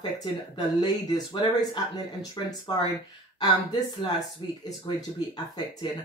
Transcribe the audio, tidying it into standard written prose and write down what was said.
Affecting the ladies. Whatever is happening and transpiring this last week is going to be affecting.